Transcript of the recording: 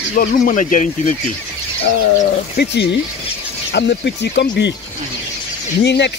Loolu lu mën a jariñ ci nit ki? Picc yi, am na picc yi comme bii ñi nekk.